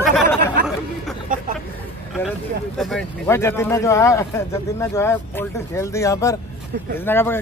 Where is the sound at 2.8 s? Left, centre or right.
Centre.